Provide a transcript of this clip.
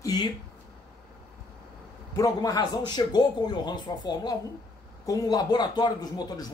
E, por alguma razão, chegou com o Johansson à Fórmula 1, com o laboratório dos motores